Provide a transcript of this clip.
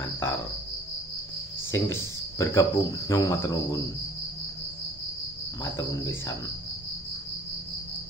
Komentar. Sing wis bergabung nyong matur nuwun. Matur nuwun pisan.